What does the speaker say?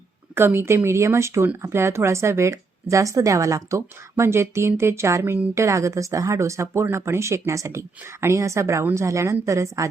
कमी ते मीडियमच ठेवून आपल्याला थोडासा वेळ जास्त द्यावा लागतो, म्हणजे 3 ते 4 मिनिटं लागत असतात हा डोसा पूर्णपणे शेकण्यासाठी. आणि असा ब्राऊन झाल्यानंतरच.